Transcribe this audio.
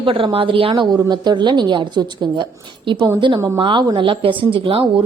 படுற மாதிரியான ஒரு மெத்தடில் நீங்கள் அடித்து வச்சுக்கோங்க. இப்போ வந்து நம்ம மாவு நல்லா பிசைஞ்சிக்கலாம். ஒரு